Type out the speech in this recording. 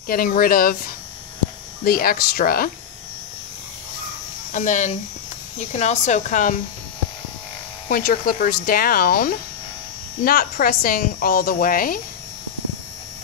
Getting rid of the extra. And then you can also come point your clippers down, not pressing all the way.